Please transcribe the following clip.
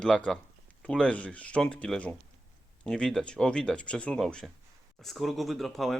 Bydlaka. Tu leży, szczątki leżą. Nie widać. O, widać, przesunął się. Skoro go wydrapałem,